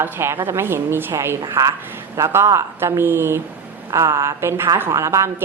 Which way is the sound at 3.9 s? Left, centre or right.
Right.